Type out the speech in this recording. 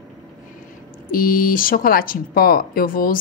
E chocolate em pó, eu vou